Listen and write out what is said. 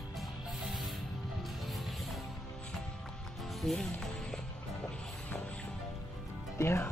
Yeah. Yeah.